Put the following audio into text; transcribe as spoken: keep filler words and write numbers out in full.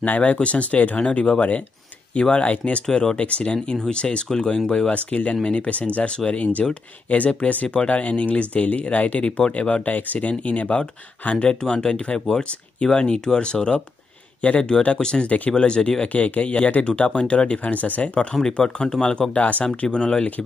নাইবা এই কুৱেশ্যনছটো এই ধৰণেও দিব পাৰে You are witness to a road accident in which a school going boy was killed and many passengers were injured. As a press reporter in English daily, write a report about the accident in about hundred to one twenty five words. You are Nitu or Saurabh. ইয়াতে দুয়োটা questions দেখিবলৈ যদিও একে একে, ইয়াতে দুটা পইণ্টৰ difference আছে। প্ৰথম ৰিপৰ্টখন তোমালোকক দ্য আছাম ট্ৰিবিউনলৈ লিখিব।